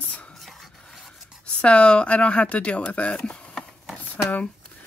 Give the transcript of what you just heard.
So I don't have to deal with it. So.